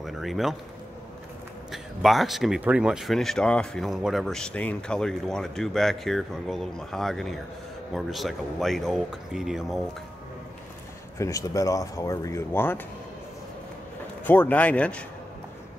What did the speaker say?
In or email. Box can be pretty much finished off, you know, whatever stain color you'd want to do back here. If you want to go a little mahogany or more just like a light oak, medium oak. Finish the bed off however you'd want. Ford 9-inch.